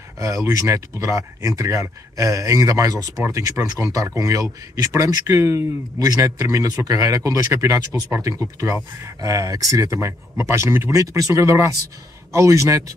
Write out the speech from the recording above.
Luís Neto poderá entregar ainda mais ao Sporting. Esperamos contar com ele e esperamos que Luís Neto termine a sua carreira com dois campeonatos pelo Sporting Clube Portugal, que seria também uma página muito bonita. Por isso, um grande abraço ao Luís Neto.